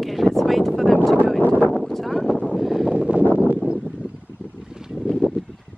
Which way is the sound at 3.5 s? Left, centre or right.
Right.